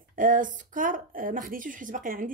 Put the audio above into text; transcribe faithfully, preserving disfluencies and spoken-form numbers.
آه السكر آه ما خديتوش حيت باقي عندي.